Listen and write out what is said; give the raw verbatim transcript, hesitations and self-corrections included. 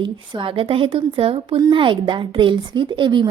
स्वागत आहे तुमचं पुन्हा एकदा trails with AB.